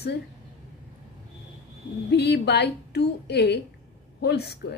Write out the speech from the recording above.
B by 2a whole square.